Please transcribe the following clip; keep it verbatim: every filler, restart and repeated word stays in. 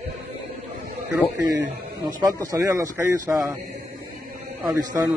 Creo que nos falta salir a las calles a, a visitar.